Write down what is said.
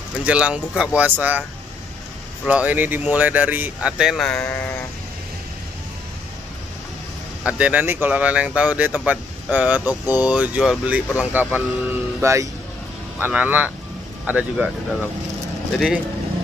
Menjelang buka puasa, vlog ini dimulai dari Athena. Athena nih kalau kalian yang tahu, dia tempat toko jual beli perlengkapan bayi, anak-anak ada juga di dalam. Jadi